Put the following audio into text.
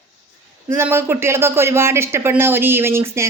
ഇത് നമുക്ക് കുട്ടികൾക്കൊക്കെ ഒരുപാട് ഇഷ്ടപ്പെടുന്ന ഒരു ഈവനിങ് സ്നാക്സ്.